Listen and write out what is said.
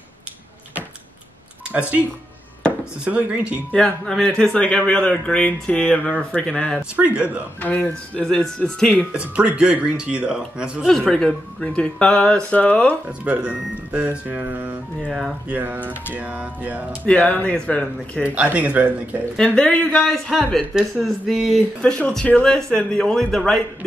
That's tea. Specifically green tea. Yeah, it tastes like every other green tea I've ever freaking had. It's pretty good though. It's tea. It's a pretty good green tea though. That's This is pretty good green tea. So that's better than this, yeah. Yeah. Yeah, yeah, yeah. Yeah, I don't think it's better than the cake. I think it's better than the cake. And there you guys have it. This is the official tier list and the